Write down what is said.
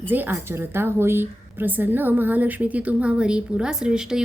जे आचरता होई. प्रसन्न महालक्ष्मी ती तुम्हावरी पुरा श्रेष्ठ.